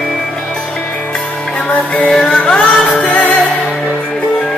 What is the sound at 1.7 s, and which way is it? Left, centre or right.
Music, left.